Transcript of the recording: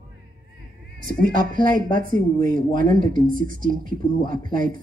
So we applied, but we were 116 people who applied.